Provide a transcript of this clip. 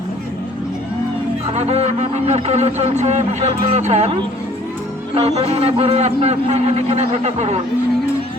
আমাদের বিভিন্ন স্টলে চলছে বিশাল মূল্য ছাড়, তাই দেরি না করে আপনার প্রয়োজনীয় কেনাকাটা করুন।